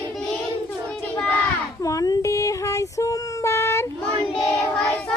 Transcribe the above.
দিন ছুটির বার। মন্ডে হয় সোমবার। মন্ডে হয়।